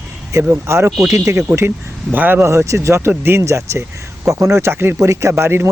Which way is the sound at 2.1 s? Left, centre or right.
Right.